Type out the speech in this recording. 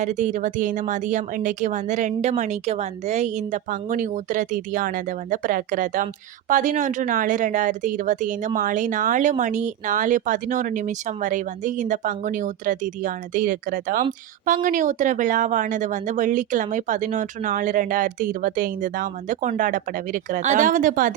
2025 மதியம் இன்றைக்கு வந்து 2 மணிக்கு வந்து இந்த பங்குனி உத்திர திதியானது வந்து பிறக்கிறது. 11/4/2025 மாலை 4 மணி 4:11 வரை வந்து இந்த பங்குனி உத்திர திதியானது இருக்கிறது. பங்குனி உத்திர விழாவானது வந்து வெள்ளிக்கிழமை 11/4/2025 தான் வந்து கொண்டாடப்படவிருக்கிறது. அதாவது.